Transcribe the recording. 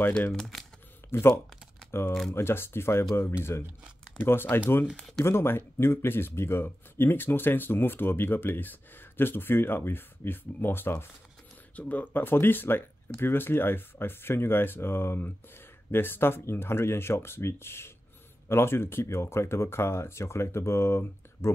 Buy them without a justifiable reason. Because I don't, even though my new place is bigger, it makes no sense to move to a bigger place just to fill it up with more stuff. So, but for this, like previously I've shown you guys, there's stuff in 100 yen shops which allows you to keep your collectible cards, your collectible.